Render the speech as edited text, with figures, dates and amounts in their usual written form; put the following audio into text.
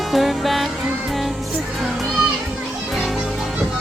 Turn back the hands of time.